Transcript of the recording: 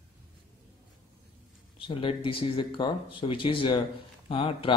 So let this is the car, so which is traveling.